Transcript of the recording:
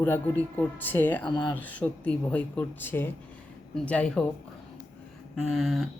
ঘোরাঘুরি করছে, আমার সত্যি ভয় করছে। যাই হোক।